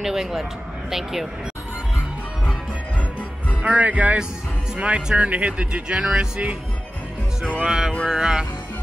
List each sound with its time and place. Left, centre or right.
0.0 s speech: centre
3.6 s speech: right
7.5 s speech: right